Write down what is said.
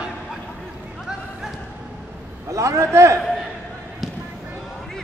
หลังเลยเต้